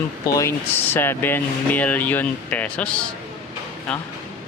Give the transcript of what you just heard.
1.7 million pesos. No?